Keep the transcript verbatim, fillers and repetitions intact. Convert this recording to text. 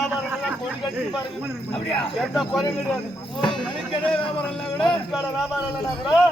வியாபாரம் எல்லாம் கொடி கட்டி பாருங்க. அப்படியா? எந்த குறையும் கிடையாது. மளிகை வியாபாரம் இல்ல கூட. மளிகை வியாபாரம் இல்லைன்னா கூட.